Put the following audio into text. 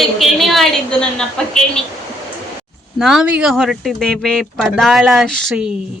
ಕೆಣಿ ಮಾಡಿದ್ದು ನನ್ನಪ್ಪ ಕೆಣಿ. ನಾವೀಗ ಹೊರಟಿದ್ದೇವೆ ಪದಾಳ ಶ್ರೀ.